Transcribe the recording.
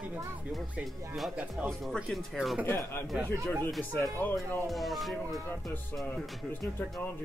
Steven Spielberg say, you know what, that's all George. Freaking terrible. Yeah, I'm pretty sure George Lucas said, "Oh, you know, Steven, we've got this new technology.